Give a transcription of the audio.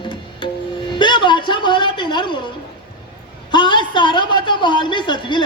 ते बादशाह महालात येणार म्हणून हा सारा माझा महाल मी सजविलाय.